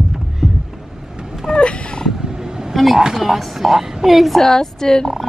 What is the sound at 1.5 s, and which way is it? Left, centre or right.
Cat, centre.